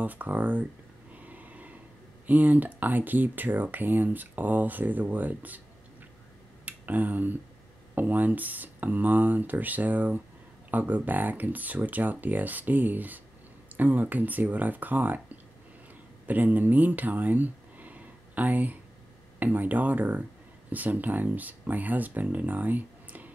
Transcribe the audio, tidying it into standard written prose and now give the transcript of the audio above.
Golf cart. And I keep trail cams all through the woods. Once a month or so, I'll go back and switch out the SDs and look and see what I've caught. But in the meantime, I and my daughter, and sometimes my husband and I,